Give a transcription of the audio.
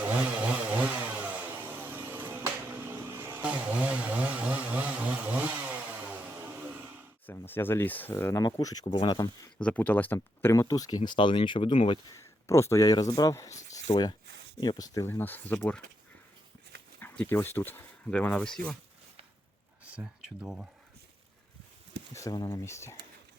Все у нас я заліз на макушечку, бо вона там запуталась, там три мотузки, не стали нічого видумувати. Просто я її розібрав стоя і опустили. У нас забор тільки ось тут, де вона висіла. Все чудово. І все вона на місці.